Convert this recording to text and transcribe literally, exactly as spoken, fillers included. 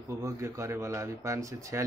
उपभोग्य करे वाला अभी पाँच सौ छियालीस।